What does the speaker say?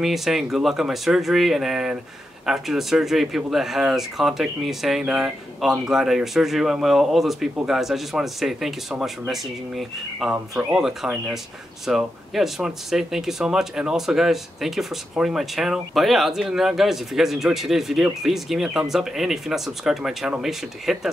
Me saying good luck on my surgery, and then after the surgery, people that has contacted me saying that, oh, I'm glad that your surgery went well, all those people, guys, I just wanted to say thank you so much for messaging me, for all the kindness. So yeah, I just wanted to say thank you so much, and also guys, thank you for supporting my channel. But yeah, other than that, guys, if you guys enjoyed today's video, please give me a thumbs up, and if you're not subscribed to my channel, make sure to hit that